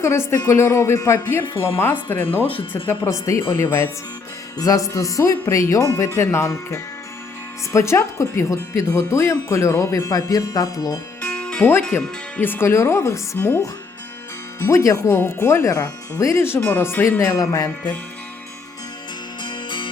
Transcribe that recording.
Використай кольоровий папір, фломастери, ножиці та простий олівець. Застосуй прийом витинанки. Спочатку підготуємо кольоровий папір та тло. Потім із кольорових смуг будь-якого кольора виріжемо рослинні елементи.